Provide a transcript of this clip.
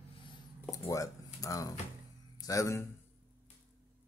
What? I don't know. 7?